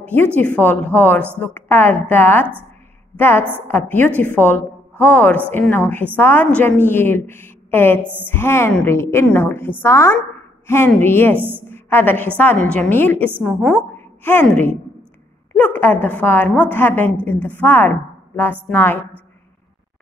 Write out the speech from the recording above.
Beautiful horse. Look at that. That's a beautiful horse. إنه حصان جميل. It's Henry. إنه الحصان هنري. Yes. هذا الحصان الجميل اسمه هنري. Look at the farm. What happened in the farm last night?